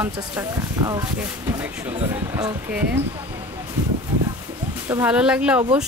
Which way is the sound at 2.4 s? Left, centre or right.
Centre.